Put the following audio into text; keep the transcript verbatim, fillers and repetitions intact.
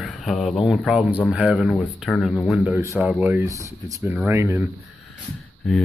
Uh, the only problems I'm having with turning the window sideways, it's been raining.